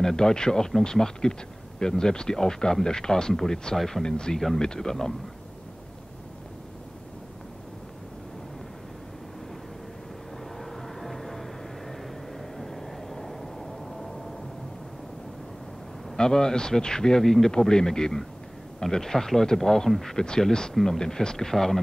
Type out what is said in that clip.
Eine deutsche Ordnungsmacht gibt, werden selbst die Aufgaben der Straßenpolizei von den Siegern mit übernommen. Aber es wird schwerwiegende Probleme geben. Man wird Fachleute brauchen, Spezialisten, um den festgefahrenen